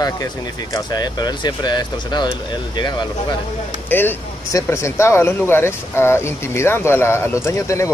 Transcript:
¿Qué significa? O sea, pero él siempre ha extorsionado, él llegaba a los lugares. Él se presentaba a los lugares intimidando a los dueños de negocios.